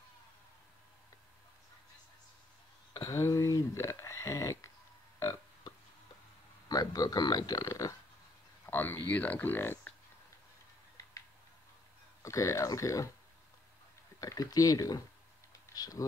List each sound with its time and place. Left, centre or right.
3.1 s a sound: left
6.7 s speech: left
8.6 s speech: left
12.2 s speech: left
14.2 s speech: left